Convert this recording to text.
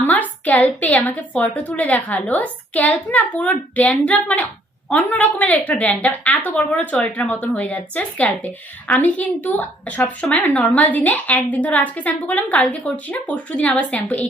আমার স্ক্যাল্পে আমাকে ফটো তুলে দেখালো, স্ক্যাল্প না পুরো ড্যান্ড্রাফ, মানে অন্য রকমের একটা ড্যান্ড্রাফ, এত বড় বড় চলটার মতন হয়ে যাচ্ছে স্ক্যাল্পে। আমি কিন্তু সবসময় নর্মাল দিনে একদিন, ধরো আজকে শ্যাম্পু করলাম, কালকে করছি না, পরশু দিন আবার শ্যাম্পু, এই।